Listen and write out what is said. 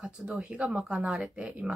活動費が賄われていま